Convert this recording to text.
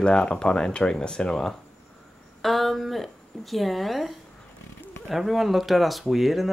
Loud upon entering the cinema. Yeah. Everyone looked at us weird and